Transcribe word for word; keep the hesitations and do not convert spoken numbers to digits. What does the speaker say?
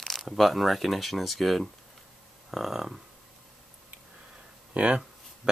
The button recognition is good. Um, yeah.